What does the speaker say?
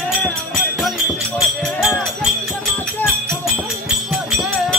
ஜெயிச்சிட மாட்டேன்.